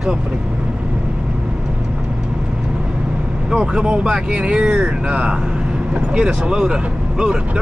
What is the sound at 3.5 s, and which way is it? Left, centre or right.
Speech, centre.